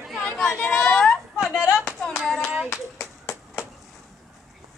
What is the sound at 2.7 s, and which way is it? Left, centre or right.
Clapping, left.